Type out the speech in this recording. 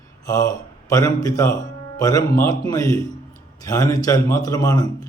ആ പരംപിത പരമാത്മയെ ധ്യാനിച്ചാൽ മാത്രമാണ്.